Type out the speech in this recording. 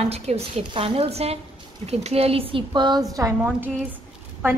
के उसके पैनल्स हैं। You can clearly see pearls, diamantes.